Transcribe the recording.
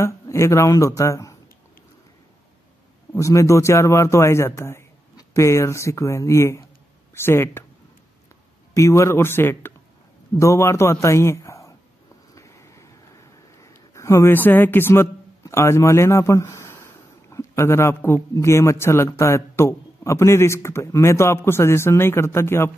एक राउंड होता है, उसमें 2-4 बार तो आ ही जाता है पेयर सीक्वेंस, ये सेट प्योर और सेट 2 बार तो आता ही है। अब ऐसे है किस्मत आजमा लेना अपन, अगर आपको गेम अच्छा लगता है तो अपनी रिस्क पे। मैं तो आपको सजेशन नहीं करता कि आप।